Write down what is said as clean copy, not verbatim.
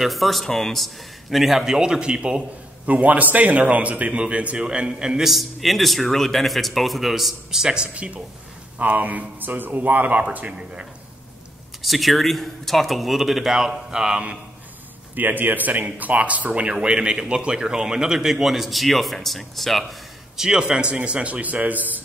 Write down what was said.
Their first homes, and then you have the older people who want to stay in their homes that they've moved into, and this industry really benefits both of those sects of people. So there's a lot of opportunity there. Security, we talked a little bit about the idea of setting clocks for when you're away to make it look like your home. Another big one is geofencing. So geofencing essentially says,